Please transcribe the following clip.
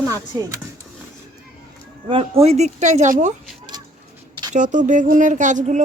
আছে। এবার ওই দিকটায় যাব, যত বেগুনের গাছগুলো।